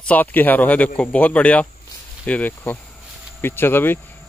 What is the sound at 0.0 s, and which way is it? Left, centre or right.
Speech, left.